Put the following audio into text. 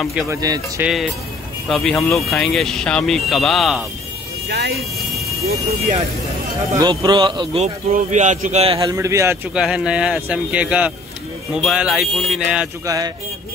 के बजे 6, तो अभी हम लोग खाएंगे शामी कबाब। गोप्रो भी आ चुका है, गोप्रो भी आ चुका है, हेलमेट भी आ चुका है नया, SMK का मोबाइल आईफोन भी नया आ चुका है।